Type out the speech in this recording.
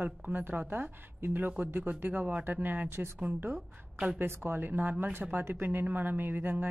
కలుపుకున్న తర్వాత ఇందులో కొద్ది కొద్దిగా వాటర్ని యాడ్ చేసుకుంటూ కలిపేసుకోవాలి. నార్మల్ చపాతీ పిండిని మనం ఏ విధంగా